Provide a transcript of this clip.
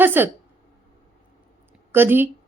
हसत. कधी?